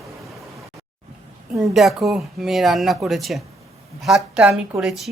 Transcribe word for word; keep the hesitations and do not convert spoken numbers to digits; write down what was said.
দেখো মেয়ে রান্না করেছে, ভাতটা আমি করেছি।